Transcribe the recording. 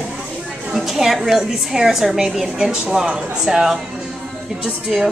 You can't really, these hairs are maybe an inch long, so you just do.